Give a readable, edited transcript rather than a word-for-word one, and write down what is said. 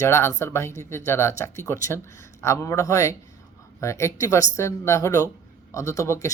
যারা আনসার বাহিনীতে যারা চাকরি করছেন, আমার মনে হয় 80% না হলেও অন্ততপক্ষে।